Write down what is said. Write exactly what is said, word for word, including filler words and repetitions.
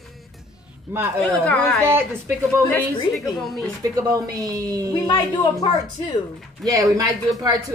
My uh, who is that? Despicable Me. Despicable Me. Despicable Me. We might do a part two. Yeah, we might do a part two.